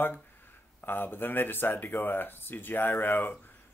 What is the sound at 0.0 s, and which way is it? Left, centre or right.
Speech, left.